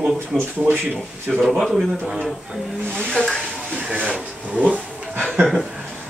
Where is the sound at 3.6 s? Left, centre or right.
Right.